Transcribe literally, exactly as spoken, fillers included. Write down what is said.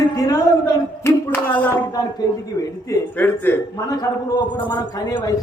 దినాలకు దాని తిప్పుడు రాళ్ళకి దాని పెళ్లికి పెడితే పెడితే మన కడుపు లోపల మనం కనే వయసు.